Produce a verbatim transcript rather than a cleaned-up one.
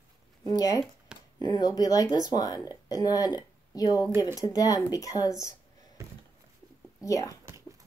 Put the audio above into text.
Okay? And then they'll be like this one. And then you'll give it to them because, yeah.